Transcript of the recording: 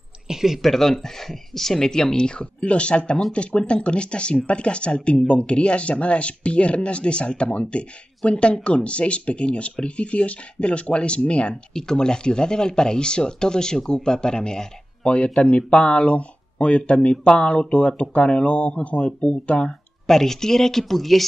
Perdón, se metió mi hijo. Los saltamontes cuentan con estas simpáticas saltimbonquerías llamadas piernas de saltamonte. Cuentan con 6 pequeños orificios de los cuales mean, y como la ciudad de Valparaíso, todo se ocupa para mear. Oye, este es mi palo, oye, este es mi palo, te voy a tocar el ojo, hijo de puta. Pareciera que pudiese